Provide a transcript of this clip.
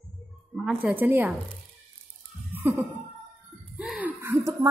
Makan jajan ya. Untuk.